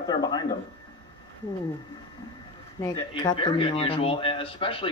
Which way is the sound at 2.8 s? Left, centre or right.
Centre.